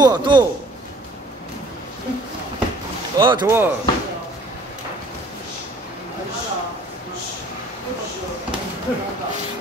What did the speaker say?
좋아, 또. 아, 좋아.